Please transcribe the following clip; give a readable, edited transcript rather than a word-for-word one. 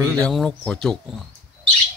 เลี้ยงนกหัวจุก